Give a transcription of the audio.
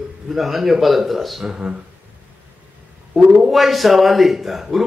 Unos años para atrás. Ajá. Uruguay Zabaleta.